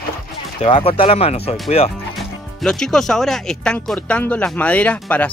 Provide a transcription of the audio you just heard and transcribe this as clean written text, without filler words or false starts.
Te va a cortar la mano, Zoe, cuidado. Los chicos ahora están cortando las maderas para